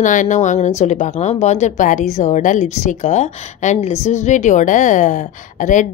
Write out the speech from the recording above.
நான் என்ன வாங்கினேன்னு சொல்லி பார்க்கலாம். பாஞ்சர் பாரிஸோட லிப்ஸ்டிக்கு அண்ட் ஸ்விஸ் பியூட்டியோட ரெட்.